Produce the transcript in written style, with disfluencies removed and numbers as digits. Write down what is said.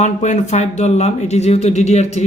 1.5 ধরলাম, এটি যেহেতু DDR3।